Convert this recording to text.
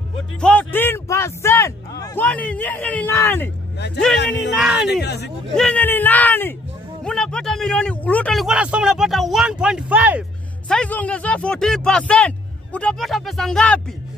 14%. Kwani nyinyi ni nani? Nyinyi ni nani? Nyinyi ni nani? Mnapata milioni, Ruto alikuwa anasema mnapata 1.5. Sasa hivi ongezewa 14%. Utapata pesa ngapi?